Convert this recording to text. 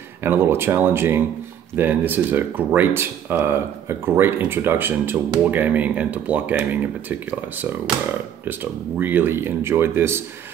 and a little challenging, then this is a great introduction to wargaming and to block gaming in particular. So just really enjoyed this.